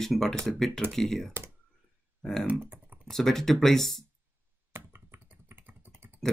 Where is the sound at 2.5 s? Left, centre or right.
Right.